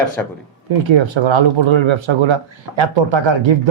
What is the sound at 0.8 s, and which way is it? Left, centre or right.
Speech, right.